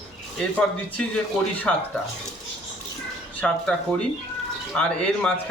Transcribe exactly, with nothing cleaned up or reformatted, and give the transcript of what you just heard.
এরপর দিচ্ছি যে কড়ি সাতটা, সাতটা কড়ি, আর এর মাঝখানে।